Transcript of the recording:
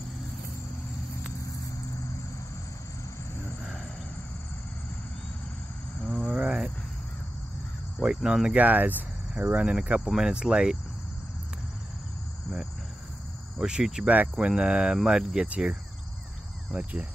All right, waiting on the guys. They're running a couple minutes late, but we'll shoot you back when the mud gets here. Let you